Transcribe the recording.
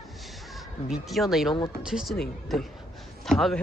미디어나 이런 것도 틀 수는 있대. 다음에.